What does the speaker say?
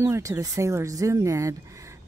Similar to the Sailor Zoom nib,